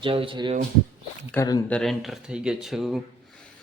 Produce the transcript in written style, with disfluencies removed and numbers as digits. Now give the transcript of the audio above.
જાઉં છું, ઘર અંદર એન્ટર થઈ ગયો છું.